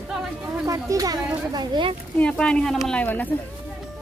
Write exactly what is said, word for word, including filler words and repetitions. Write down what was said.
कति जानुपर्छ बाहिर? यहाँ पानी खान मन लाग्यो भन्न।